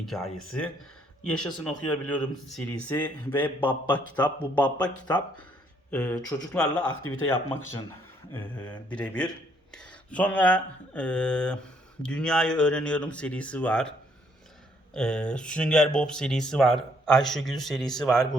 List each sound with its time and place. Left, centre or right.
0.0 s speech: centre
1.7 s speech: centre
5.9 s speech: centre
6.9 s speech: left
7.3 s speech: centre
14.9 s speech: centre